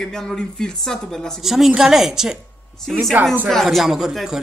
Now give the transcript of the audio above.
Che mi hanno rinfilzato per la seconda Siamo in galera, cioè. Sì, siamo in un carcere. Corriamo, corriamo.